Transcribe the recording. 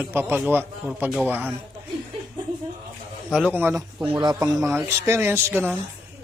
Nagpapagawa or pagawaan. Lalo kung ano, kung wala pang mga experience, ganun.